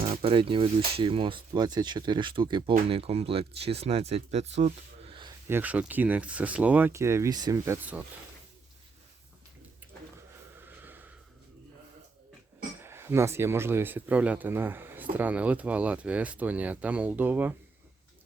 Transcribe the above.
Передній ведучий мост 24 штуки, повний комплект 16 500. Якщо Кінекс, це Словакія, 8500. У нас є можливість відправляти на страни Литва, Латвія, Естонія та Молдова.